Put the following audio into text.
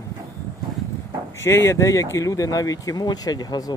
Ще є деякі люди навіть і мочать.